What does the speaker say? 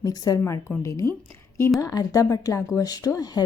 Mixer ಮಾಡ್ಕೊಂಡೀನಿ. ಈಗ ಅರ್ಧ ಬಟ್ಲಾಗುವಷ್ಟು.